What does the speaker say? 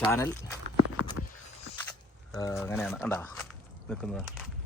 Channel അങ്ങനെയാണ് കണ്ടാ നിൽക്കുന്നത്.